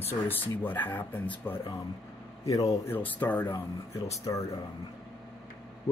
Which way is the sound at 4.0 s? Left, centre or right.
Left.